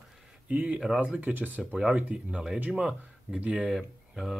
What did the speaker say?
I razlike će se pojaviti na leđima gdje